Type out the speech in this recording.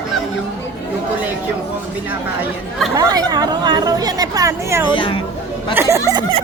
Yung collection ko ang binabayad. Bay, araw-araw yan eh. Paano yan? Kaya, patayin.